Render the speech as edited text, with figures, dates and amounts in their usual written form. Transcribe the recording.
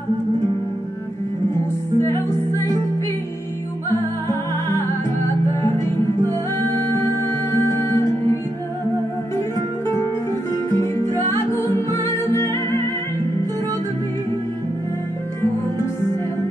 O céu sem fim, o mar, a terra inteira. E trago o mar dentro de mim, como o céu.